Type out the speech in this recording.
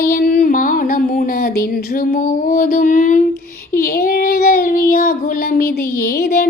என் மானமுனதென்று மோதும் ஏழைகள் வியாகுலம் இது ஏதென.